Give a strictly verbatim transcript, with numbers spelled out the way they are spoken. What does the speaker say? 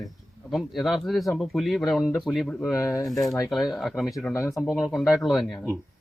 അപ്പം യഥാർത്ഥത്തിൽ സംഭവം പുലി ഇവിടെ ഉണ്ട്, പുലി ഏഹ്, എന്റെ നായ്ക്കളെ ആക്രമിച്ചിട്ടുണ്ട്, അങ്ങനെ സംഭവങ്ങളൊക്കെ ഉണ്ടായിട്ടുള്ളത് തന്നെയാണ്. ഉം.